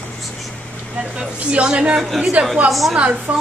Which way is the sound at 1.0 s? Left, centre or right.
Centre.